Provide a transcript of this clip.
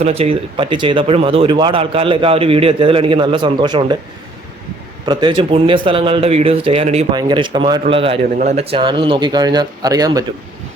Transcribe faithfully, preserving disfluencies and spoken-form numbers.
ചെയ്ത് പറ്റി ചെയ്തപ്പോഴും അത് ഒരുപാട് ആൾക്കാരിലേക്ക് ആ ഒരു വീഡിയോ എത്തിയതിൽ എനിക്ക് നല്ല സന്തോഷമുണ്ട്. പ്രത്യേകിച്ചും പുണ്യസ്ഥലങ്ങളുടെ വീഡിയോസ് ചെയ്യാൻ എനിക്ക് ഭയങ്കര ഇഷ്ടമായിട്ടുള്ള കാര്യം. നിങ്ങൾ എന്റെ ചാനൽ നോക്കിക്കഴിഞ്ഞാൽ അറിയാൻ പറ്റും.